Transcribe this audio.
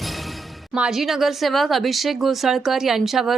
माजी नगरसेवक अभिषेक घोसाळकर यांच्यावर.